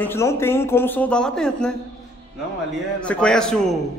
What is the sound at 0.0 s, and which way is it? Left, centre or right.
Speech, centre.